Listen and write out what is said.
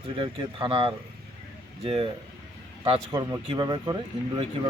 যাত্রীদেরকে থানার যে কাজকর্ম কীভাবে করে, ইনডোরে কীভাবে।